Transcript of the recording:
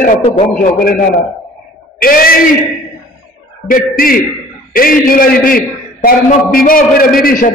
অর্থ ধ্বংস। বলে না না, এই ব্যক্তি, এই জুলাইবিব তার বিবাহ করে বিবির সাথে।